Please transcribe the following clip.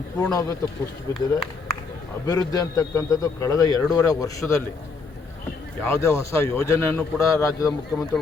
ಸಂಪೂರ್ಣವಾಗಿ ಕುಸಿದು ಬಿದ್ದಿದೆ. ಅಭಿವೃದ್ಧಿ ಅಂತಕ್ಕಂಥದ್ದು ಕಳೆದ 2.5 ವರ್ಷದಲ್ಲಿ ಯಾವುದೇ ಹೊಸ ಯೋಜನೆಯನ್ನು ಕೂಡ ರಾಜ್ಯದ ಮುಖ್ಯಮಂತ್ರಿಗಳು.